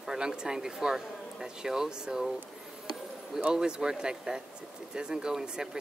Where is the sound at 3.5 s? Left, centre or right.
Centre.